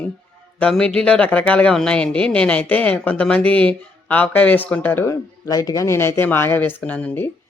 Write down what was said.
దమ్ ఇడ్లీలో రకరకాలుగా ఉన్నాయండి. నేనైతే కొంతమంది ఆవకాయ వేసుకుంటారు లైట్గా, నేనైతే మాగా వేసుకున్నానండి.